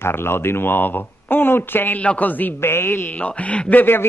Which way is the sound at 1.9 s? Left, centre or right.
Left.